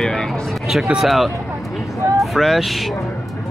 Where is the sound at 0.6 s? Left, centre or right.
Centre.